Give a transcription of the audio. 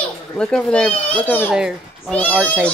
Look over there. Look over there on the art table.